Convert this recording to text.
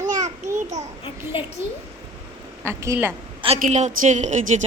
আকিলা কি? আকিলা, আকিলা হচ্ছে ওই যে।